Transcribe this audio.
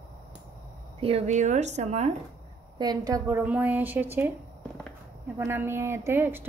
প্রিয় ভিউয়ার্স, আমার প্যানটা গরম হয়ে এসেছে। এখন আমি এতে এক্সট্রা।